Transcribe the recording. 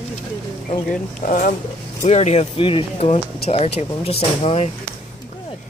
I'm good. We already have food going to our table. I'm just saying hi. Good.